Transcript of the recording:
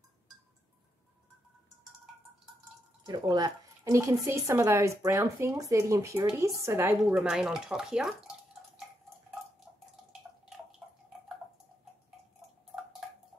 Get it all out. And you can see some of those brown things, they're the impurities, so they will remain on top here.